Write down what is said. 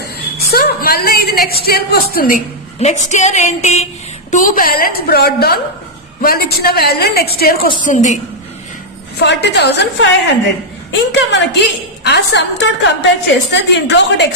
So మళ్ళీ ఇది next year కి వస్తుంది. నెక్స్ట్ ఇయర్ ఏంటి? To balance brought down వాళ్ళు ఇచ్చిన value next year కి వస్తుంది 40,500. ఇంకా మనకి ఆ సమ్ తోటి కంపేర్ చేస్తే దీంట్లో ఒకటి.